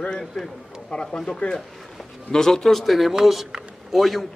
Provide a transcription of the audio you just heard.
Gerente, ¿para cuándo queda? Nosotros tenemos hoy un